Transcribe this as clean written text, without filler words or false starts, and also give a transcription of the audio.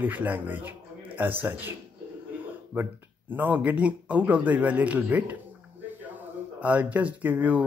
English language as such. But now getting out of the way a little bit, I'll just give you